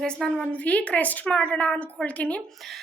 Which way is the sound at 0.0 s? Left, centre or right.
Centre.